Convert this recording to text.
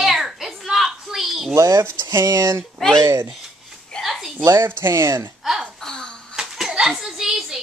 It's not clean. Left hand red. That's easy. Left hand. Oh. This is easy.